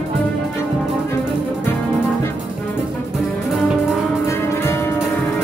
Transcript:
(no speech)